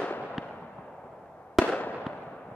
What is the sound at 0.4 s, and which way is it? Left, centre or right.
Fireworks, centre.